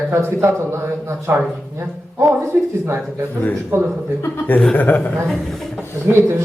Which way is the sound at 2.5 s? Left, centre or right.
Right.